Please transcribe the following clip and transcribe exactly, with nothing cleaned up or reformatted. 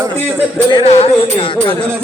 భక్తి శ్రద్ధలతోటి నీకు.